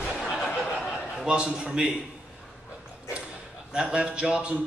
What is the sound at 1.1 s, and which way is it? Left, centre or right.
Speech, centre.